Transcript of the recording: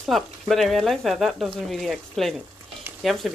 Slap. But I realized that that doesn't really explain it. You have to